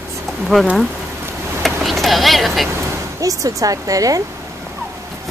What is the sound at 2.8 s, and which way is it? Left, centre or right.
Speech, right.